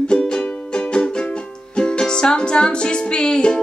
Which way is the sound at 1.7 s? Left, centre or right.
Left.